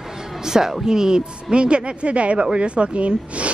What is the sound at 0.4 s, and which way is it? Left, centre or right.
Speech, centre.